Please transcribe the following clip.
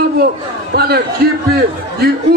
Para a equipe de